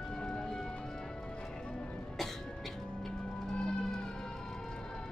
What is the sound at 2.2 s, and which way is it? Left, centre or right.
Music, centre.